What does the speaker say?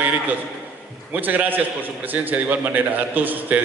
Muchas gracias por su presencia de igual manera a todos ustedes.